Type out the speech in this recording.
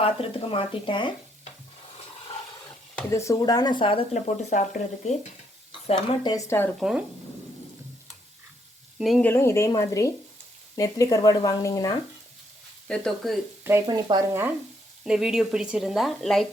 பாத்திரத்துக்கு மாற்றிட்டேன். இது சூடான சாதத்தில் போட்டு சாப்பிட்றதுக்கு செம்ம டேஸ்ட்டாக இருக்கும். நீங்களும் இதே மாதிரி நெத்திலி கருவாடு வாங்கினீங்கன்னா இந்த தொக்கு ட்ரை பண்ணி பாருங்கள். இந்த வீடியோ பிடிச்சிருந்தால் லைக்.